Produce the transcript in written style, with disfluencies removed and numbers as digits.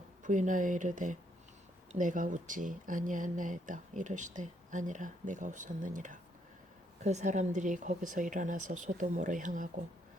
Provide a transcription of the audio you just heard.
부인하여 이르되 내가 웃지 아니하나이다. 이르시되 아니라 네가 웃었느니라. 그 사람들이 거기서 일어나서 소돔으로 향하고.